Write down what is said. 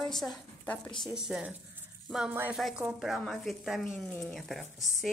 Coisa tá precisando. Mamãe vai comprar uma vitamininha para você.